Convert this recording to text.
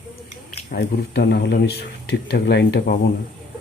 আইব্রোটা না হলে আমি ঠিকঠাক লাইনটা পাবো না।